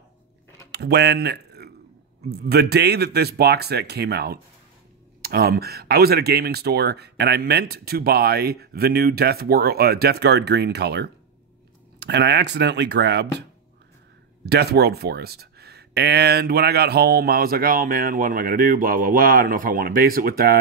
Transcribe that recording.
When the day that this box set came out, I was at a gaming store and I meant to buy the new Deathguard green color, and I accidentally grabbed Deathworld Forest. And when I got home, I was like, oh man, what am I going to do? Blah, blah, blah. I don't know if I want to base it with that.